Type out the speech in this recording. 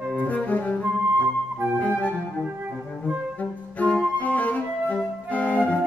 (no speech)